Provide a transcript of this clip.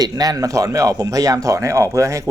ติดแน่นมันถอนไม่ออกผมพยายามถอนให้ออกเพื่อให้คุณ